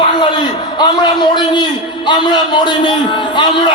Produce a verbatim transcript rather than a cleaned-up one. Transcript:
বাঙালি, আমরা মরিনি, আমরা মরিনি, আমরা।